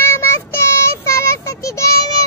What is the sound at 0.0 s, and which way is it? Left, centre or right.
Child singing, left.